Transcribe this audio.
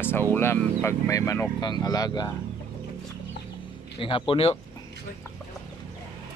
Sa ulam pag may manok kang alaga. Ing hapon yo.